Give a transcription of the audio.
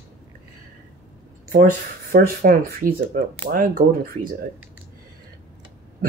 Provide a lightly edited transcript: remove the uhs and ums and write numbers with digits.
First form Frieza, but why Golden Frieza?